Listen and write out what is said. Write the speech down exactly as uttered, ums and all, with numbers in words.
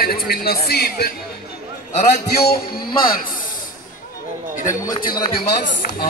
كانت من نصيب راديو مارس. إذا الممثل راديو مارس.